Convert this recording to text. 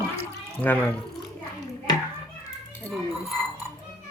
না না না।